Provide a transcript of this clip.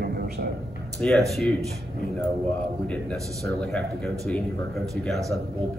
On the other side. Yeah, it's huge. You know, we didn't necessarily have to go to any of our go-to guys out of the bullpen.